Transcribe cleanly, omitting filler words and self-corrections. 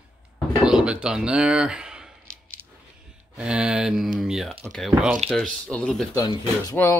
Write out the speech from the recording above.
A little bit done there. And yeah, okay, well, there's a little bit done here as well.